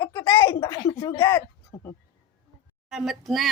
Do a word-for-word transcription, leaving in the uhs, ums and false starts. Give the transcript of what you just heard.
Kutkutin, baka masugat. Salamat na.